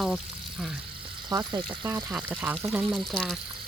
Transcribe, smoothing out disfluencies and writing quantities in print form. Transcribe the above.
เพาะใส่ตะกร้าถาดกระถางพวกนั้นมันจะ